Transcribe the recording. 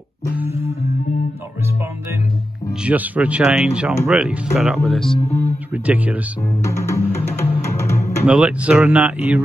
Not responding. Just for a change. I'm really fed up with this. It's ridiculous. Melitza and that, you